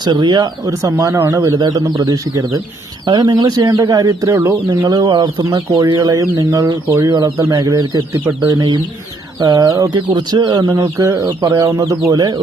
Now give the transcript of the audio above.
ചെറിയ ഒരു സമ്മാനമാണ്, വലുതായിട്ടൊന്നും പ്രതീക്ഷിക്കരുത്. അതിന് നിങ്ങൾ ചെയ്യേണ്ട കാര്യം ഇത്രയേ ഉള്ളൂ. നിങ്ങൾ വളർത്തുന്ന കോഴികളെയും നിങ്ങൾ കോഴി വളർത്തൽ മേഖലയിലേക്ക് എത്തിപ്പെട്ടതിനെയും ഒക്കെ കുറിച്ച് നിങ്ങൾക്ക് പറയാവുന്നതുപോലെ.